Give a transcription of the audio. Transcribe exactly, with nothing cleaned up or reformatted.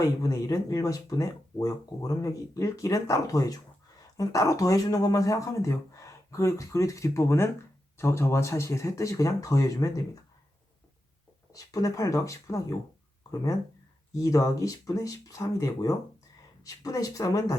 이분의 일은 일과 십분의 오였고, 그럼 여기 일끼리는 따로 더해주고 그냥 따로 더해주는 것만 생각하면 돼요. 그, 그리고 뒷부분은 저, 저번 차시에서 했듯이 그냥 더해주면 됩니다. 십분의 팔 더하기 십분의 오. 그러면 이 더하기 십분의 십삼이 되고요. 십분의 십삼은 다시